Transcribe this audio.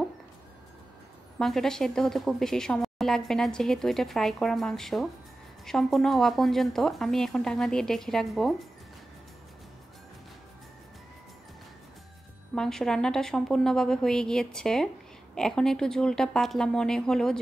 মাংসটা সেদ্ধ হতে খুব বেশি সময় লাগবে না, যেহেতু এটা ফ্রাই করা মাংস। সম্পূর্ণ হওয়া পর্যন্ত আমি এখন ঢাকনা দিয়ে ঢেকে রাখবো। মাংস রান্নাটা সম্পূর্ণভাবে হয়ে গিয়েছে। এখন একটু ঝোলটা পাতলা মনে হলো।